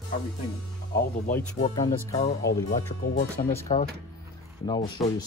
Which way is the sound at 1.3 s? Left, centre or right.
Centre.